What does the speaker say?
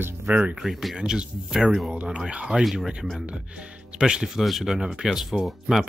It's very creepy and just very well done. I highly recommend it, especially for those who don't have a PS4. Map.